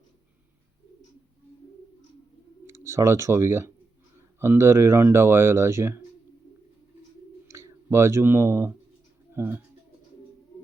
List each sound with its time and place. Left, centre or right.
2.6 s speech: centre
7.4 s speech: centre